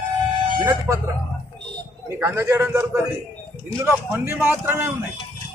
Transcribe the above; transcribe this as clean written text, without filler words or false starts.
వినతి పత్రం మీకు అందజేయడం జరుగుతుంది. ఇందులో కొన్ని మాత్రమే ఉన్నాయి.